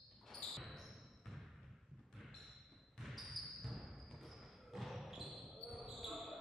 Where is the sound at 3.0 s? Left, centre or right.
Centre.